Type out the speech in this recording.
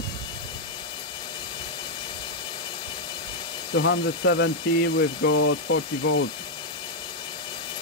270, we've got 40 volts.